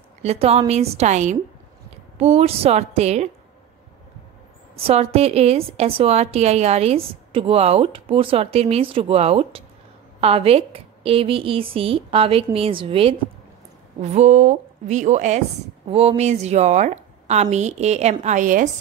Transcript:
Le temps means time. Pour sortir. Sortir is sortir is to go out. Pour sortir means to go out. Avec, avec, avec means with. Vos, vos, vos means your. Ami, amis.